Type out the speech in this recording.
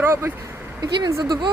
Робить, який він задоволений.